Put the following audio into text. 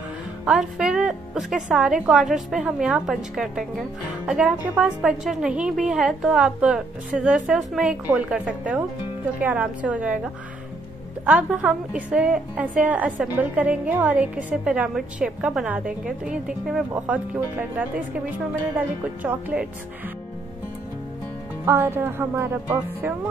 और फिर उसके सारे कॉर्नर्स पे हम यहाँ पंच कर देंगे। अगर आपके पास पंचर नहीं भी है तो आप सिजर से उसमें एक होल कर सकते हो, जो कि आराम से हो जाएगा। तो अब हम इसे ऐसे असेंबल करेंगे और एक इसे पिरामिड शेप का बना देंगे। तो ये दिखने में बहुत क्यूट लग रहा था। इसके बीच में मैंने डाली कुछ चॉकलेट्स और हमारा परफ्यूम।